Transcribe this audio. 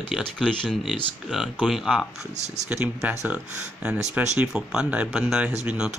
The articulation is going up, it's getting better, and especially for Bandai. Bandai has been